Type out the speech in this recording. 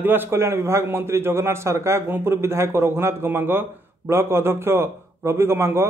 ଆଦିବାସୀ କଲ୍ୟାଣ ବିଭାଗ ମନ୍ତ୍ରୀ ଜଗନ୍ନାଥ ସାରକା, ଗୁଣପୁର ବିଧାୟକ ରଘୁନାଥ ଗମାଙ୍ଗ, ବ୍ଲକ ଅଧ୍ୟକ୍ଷ ରବି ଗମାଙ୍ଗ,